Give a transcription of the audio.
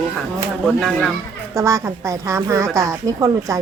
ค่ะตำบลนางลำ แต่ว่าคันไปถามหาก็มีคนรู้จัก